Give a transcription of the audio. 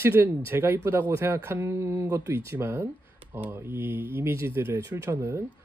사실은 제가 이쁘다고 생각한 것도 있지만 이 이미지들의 출처는